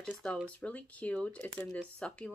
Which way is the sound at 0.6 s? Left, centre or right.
Left.